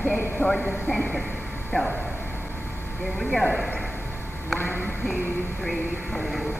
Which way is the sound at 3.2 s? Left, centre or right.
Centre.